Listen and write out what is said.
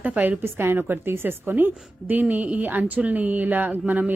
5 rupees coin ఒకటి తీసేసుకొని దీన్ని ఈ అంచుల్ని ఇలా మనం